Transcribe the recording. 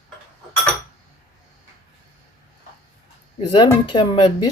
Güzel, mükemmel bir